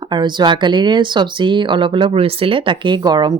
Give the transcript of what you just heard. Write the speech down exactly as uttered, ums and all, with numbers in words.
আৰু যোৱাকালিৰে চব্জি অলপ অলপ ৰৈছিলে, তাকেই গৰম।